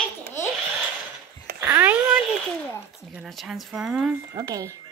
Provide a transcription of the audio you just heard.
I want to do it. You're gonna transform him? Okay.